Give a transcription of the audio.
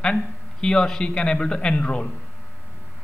and he or she can able to enroll.